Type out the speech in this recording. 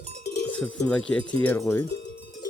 Sırtındaki eti yer koyun.